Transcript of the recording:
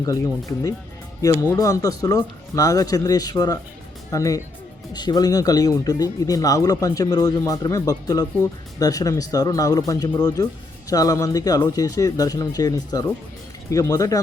కలిగి ఉంటుంది. ఇక మూడో అంతస్తులో నాగచంద్రేశ్వర అనే శివలింగం కలిగి ఉంటుంది. ఇది నాగుల పంచమి రోజు మాత్రమే భక్తులకు దర్శనమిస్తారు. నాగుల పంచమి రోజు చాలామందికి అలో చేసి దర్శనం చేయనిస్తారు. ఇక మొదటి